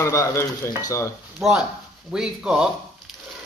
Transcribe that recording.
About of everything, so. Right, we've got.